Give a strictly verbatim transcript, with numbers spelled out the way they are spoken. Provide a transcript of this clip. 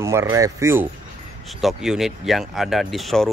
Mereview stok unit yang ada di showroom.